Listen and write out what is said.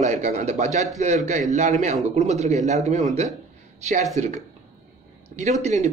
ஆயிருக்காங்க. அந்த பஜாஜில் இருக்க எல்லாருமே, அவங்க குடும்பத்தில் இருக்க எல்லாருக்குமே வந்து ஷேர்ஸ் இருக்குது. 22.